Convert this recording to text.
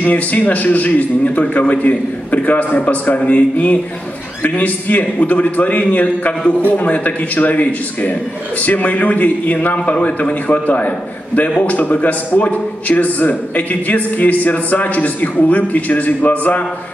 Всей нашей жизни, не только в эти прекрасные пасхальные дни, принести удовлетворение как духовное, так и человеческое. Все мы люди, и нам порой этого не хватает. Дай Бог, чтобы Господь через эти детские сердца, через их улыбки, через их глаза.